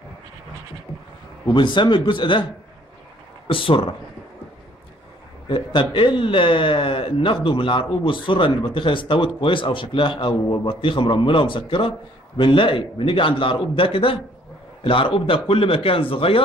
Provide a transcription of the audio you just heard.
وبنسمي الجزء ده السرة. طب إيه اللي ناخده من العرقوب والسره ان البطيخه استوت كويس أو شكلها أو بطيخه مرمله ومسكره؟ بنلاقي بنيجي عند العرقوب ده كده، العرقوب ده كل ما كان صغير.